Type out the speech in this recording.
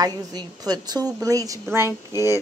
I usually put 2 bleach blankets.